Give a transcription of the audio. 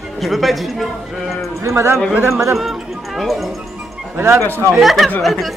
Je veux pas être filmé. S'il vous plaît, madame, madame, madame. Madame, s'il vous plaît.